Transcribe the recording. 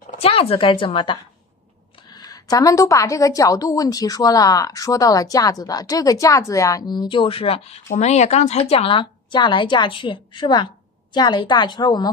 架子该怎么打？咱们都把这个角度问题说了，说到了架子的这个架子呀，你就是我们也刚才讲了，架来架去是吧？架了一大圈，我们。